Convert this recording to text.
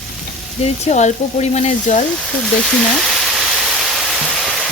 দিয়ে দিচ্ছি অল্প পরিমাণে জল, খুব বেশি না।